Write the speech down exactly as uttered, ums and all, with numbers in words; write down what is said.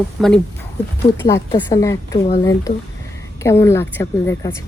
মানে ভূত ভূত লাগতেছে না একটু বলেন তো, কেমন লাগছে আপনাদের কাছে?